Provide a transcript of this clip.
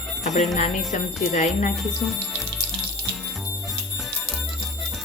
આપણે નાની ચમચી રાઈ નાખીશું.